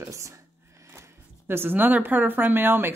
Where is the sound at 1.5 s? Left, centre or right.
Right.